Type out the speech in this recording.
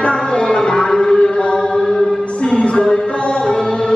迷茫是誰江？